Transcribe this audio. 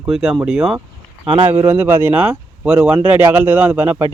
குழிக்க முடியும். ஆனால் இவர் வந்து பார்த்திங்கன்னா ஒரு 1.5 அடி அகலத்துக்கு தான் வந்து பார்த்தீங்கன்னா பட்டி.